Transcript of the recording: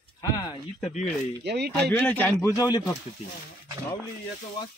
हा, इथं बीळ आहे. हा, बीळच आम्ही बुजवली फक्त ती. माऊली, याचा वास.